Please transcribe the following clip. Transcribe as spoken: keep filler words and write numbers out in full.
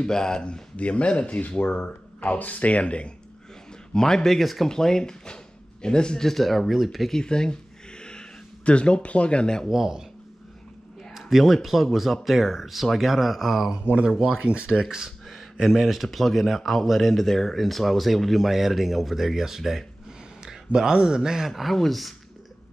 Bad. The amenities were outstanding. My biggest complaint, and this is just a, a really picky thing, there's no plug on that wall. Yeah. The only plug was up there, so I got a uh, one of their walking sticks and managed to plug an outlet into there, and so I was able to do my editing over there yesterday. But other than that, I was